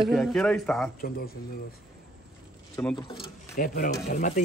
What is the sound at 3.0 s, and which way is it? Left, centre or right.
Speech, centre.